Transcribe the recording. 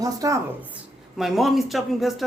Vegetables. My mom is chopping vegetables.